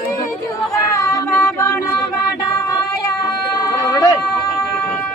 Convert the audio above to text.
ᱵᱟᱵᱚᱱ ᱵᱟᱰᱟᱭᱟ᱾